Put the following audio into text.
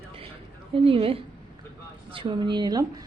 Anyway, কিছু আমি নিয়ে নিলাম।